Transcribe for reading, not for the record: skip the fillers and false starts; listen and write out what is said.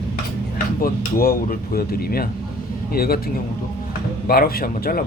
한번 노하우를 보여드리면 얘 같은 경우도 말없이 한번 잘라.